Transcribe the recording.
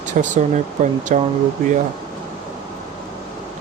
655 રૂપિયા.